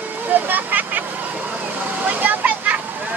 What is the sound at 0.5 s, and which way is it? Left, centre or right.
Speech, right.